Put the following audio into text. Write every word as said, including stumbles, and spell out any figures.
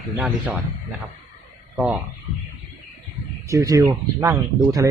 อยู่หน้ารีสอร์ทนะครับ ก็ ชิลๆนั่งดูทะเล